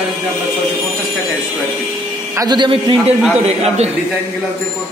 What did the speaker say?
আমরা 650 টাকা square feet. আর যদি আমি প্রিন্টের ভিতরে ডিজাইন গ্লাস দিয়ে।